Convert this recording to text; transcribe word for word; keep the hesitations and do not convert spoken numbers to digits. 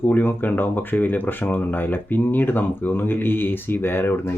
Cooling ഒക്കെ ഉണ്ടാവും, പക്ഷേ വലിയ പ്രശ്നങ്ങളൊന്നും ഉണ്ടായില്ല. പിന്നീട് നമുക്ക് ഒന്നുകിൽ ഈ എ സി വേറെ എവിടെ.